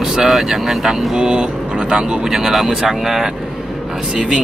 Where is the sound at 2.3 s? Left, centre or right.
Centre.